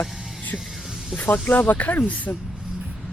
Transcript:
Şu ufaklığa bakar mısın?